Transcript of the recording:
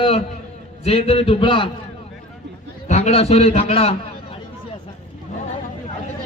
Jayendra दुबळा Dhangda, sorry Dhangda.